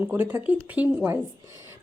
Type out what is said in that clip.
করে থাকি theme wise.